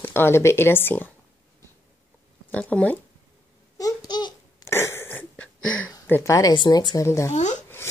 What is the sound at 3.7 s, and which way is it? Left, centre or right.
Babbling, left.